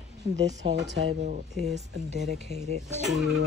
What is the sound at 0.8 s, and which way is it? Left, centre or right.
Speech, right.